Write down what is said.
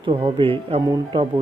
হবে এমনটা।